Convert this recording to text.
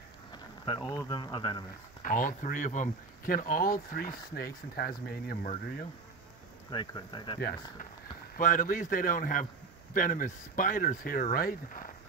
But all of them are venomous. All three of them. Can all three snakes in Tasmania murder you? They could. They definitely could. But at least they don't have venomous spiders here, right?